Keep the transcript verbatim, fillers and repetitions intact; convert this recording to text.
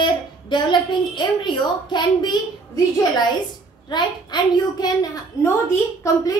Developing embryo can be visualized, right? And you can know the complete.